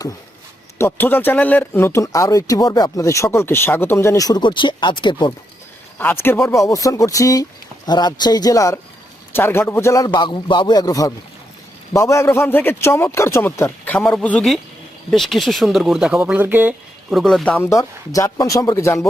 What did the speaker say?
তথ্যজাল চ্যানেলের নতুন আরও একটি পর্বে আপনাদের সকলকে স্বাগতম জানিয়ে শুরু করছি আজকের পর্ব। আজকের পর্বে অবস্থান করছি রাজশাহী জেলার চারঘাট উপজেলার বাবু অ্যাগ্রো ফার্ম। বাবু অ্যাগ্রো ফার্ম থেকে চমৎকার চমৎকার খামার উপযোগী বেশ কিছু সুন্দর গরু দেখাবো আপনাদেরকে। গরুগুলোর দাম দর, জাতমান সম্পর্কে জানবো।